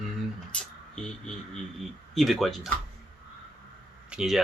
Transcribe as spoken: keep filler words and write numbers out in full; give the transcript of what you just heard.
I, i, i, i, i wykładzina. W niedzielę.